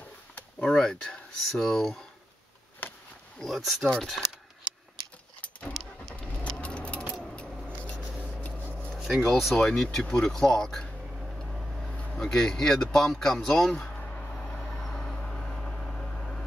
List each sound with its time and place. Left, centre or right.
0.7 s speech: centre
2.8 s a sound: left
3.3 s speech: centre
5.7 s vehicle: centre
6.1 s vehicle: left
7.3 s scissors: left
8.4 s a sound: left
8.9 s speech: centre
10.0 s speech: centre
11.4 s vehicle: centre
11.9 s a sound: left
12.2 s speech: centre
13.1 s a sound: centre
14.6 s vehicle: centre